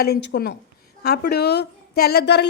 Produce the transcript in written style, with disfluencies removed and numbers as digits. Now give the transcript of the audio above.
ఎంచుకున్నాం. అప్పుడు తెల్లదొరలు.